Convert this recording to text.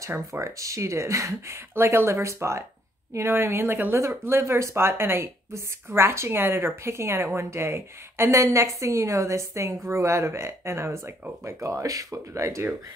Term for it. She did. Like a liver spot. You know what I mean? Like a liver spot. And I was scratching at it or picking at it one day. And then next thing you know, this thing grew out of it. And I was like, oh my gosh, what did I do?